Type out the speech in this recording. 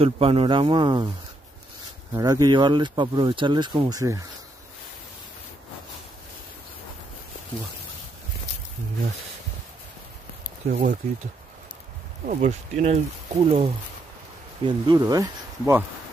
El panorama habrá que llevarles para aprovecharles como sea. Buah, mirad qué huequito. Oh, pues tiene el culo bien duro, ¿eh? Buah.